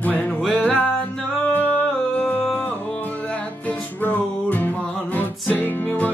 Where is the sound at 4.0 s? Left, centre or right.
Left.